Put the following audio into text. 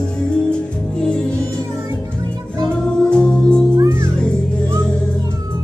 You hear those sleigh bells.